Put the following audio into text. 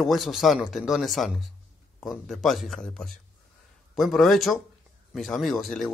Huesos sanos, tendones sanos. Despacio, hija, despacio. Buen provecho, mis amigos. Si les